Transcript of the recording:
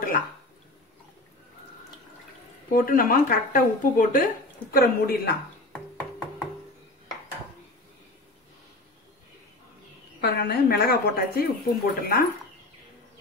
போட்டு நம்ம கரெக்டாக உப்பு போட்டு குக்கரை மூடிடலாம். பாருங்க, மிளகாய் போட்டாச்சு, உப்பும் போட்டுடலாம்.